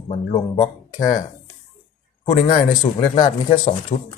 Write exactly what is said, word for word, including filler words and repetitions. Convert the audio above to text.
มันลงบล็อกแค่ พูดง่ายๆในสูตรของเลขลาดมีแค่ สอง ชุด